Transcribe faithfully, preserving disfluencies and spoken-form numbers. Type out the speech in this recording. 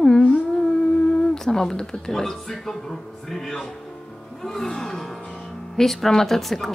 Сама буду подпевать. Мотоцикл вдруг взревел. Видишь, про мотоцикл.